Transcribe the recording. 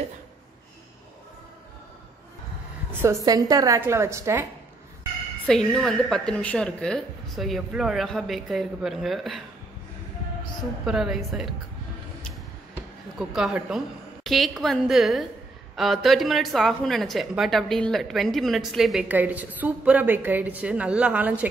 So centre ரேக்கில் வச்சுட்டேன். So இன்னும் வந்து 10 நிமிஷம் இருக்குது. ஸோ எவ்வளோ அழகாக பேக் ஆகிருக்கு பாருங்கள். சூப்பராக ரைஸ் ஆகிருக்கு. குக் ஆகட்டும். கேக் வந்து 30 மினிட்ஸ் ஆகும்னு நினச்சேன். பட் அப்படி இல்லை, 20 மினிட்ஸ்லேயே பேக் ஆகிடுச்சு. சூப்பராக பேக் ஆகிடுச்சு. நல்லா ஹாலம் செக்.